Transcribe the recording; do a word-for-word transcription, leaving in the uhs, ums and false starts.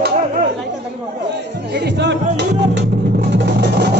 Ready, start.